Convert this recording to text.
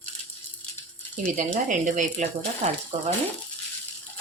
ఈ విధంగా రెండు వైపులా కూడా కాల్చుకోవాలి.